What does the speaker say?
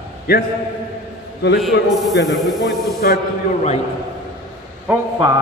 Yes? So let's do it all together. We're going to start to your right. On 5.